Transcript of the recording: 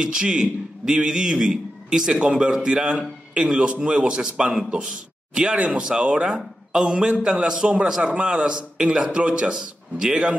Ichi, Dividivi, y se convertirán en los nuevos espantos. ¿Qué haremos ahora? Aumentan las sombras armadas en las trochas. Llegan.